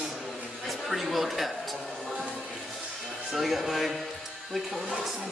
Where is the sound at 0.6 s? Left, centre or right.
Centre.